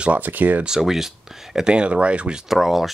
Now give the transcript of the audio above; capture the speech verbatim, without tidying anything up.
Lots of kids, so we just, at the end of the race, we just throw all our